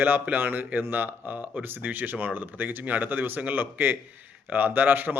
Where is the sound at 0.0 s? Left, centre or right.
Right.